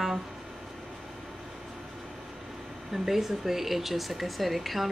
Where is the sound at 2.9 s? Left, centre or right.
Centre.